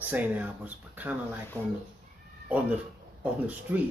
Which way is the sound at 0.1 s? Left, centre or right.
Centre.